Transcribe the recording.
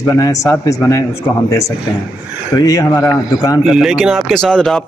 बनाए, 7 पीस बनाए, उसको हम दे सकते हैं। तो ये हमारा दुकान का। लेकिन आपके साथ।